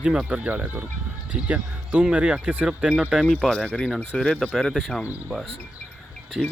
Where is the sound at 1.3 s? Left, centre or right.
Centre.